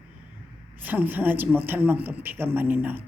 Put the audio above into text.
상상하지 못할 만큼 피가 많이 나왔다.